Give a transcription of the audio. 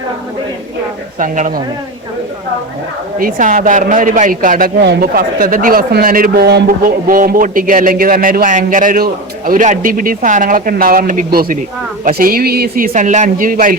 സങ്കടം തോന്നി. ഈ സാധാരണ ഒരു വൈൽഡ് കാർഡൊക്കെ പോകുമ്പോ ഫസ്റ്റത്തെ ദിവസം തന്നെ ഒരു ബോംബ് പൊട്ടിക്കുക, അല്ലെങ്കിൽ തന്നെ ഒരു ഭയങ്കര ഒരു അടിപിടി സാധനങ്ങളൊക്കെ ഉണ്ടാവാറുണ്ട് ബിഗ് ബോസിൽ. പക്ഷെ ഈ സീസണിൽ 5 വൈൽഡ്